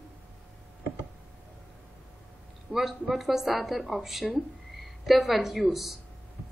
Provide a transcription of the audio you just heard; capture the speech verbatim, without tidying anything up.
What, what was the other option? The values.